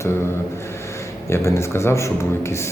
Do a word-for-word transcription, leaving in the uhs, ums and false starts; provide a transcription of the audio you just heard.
Я би не сказав, що був якийсь.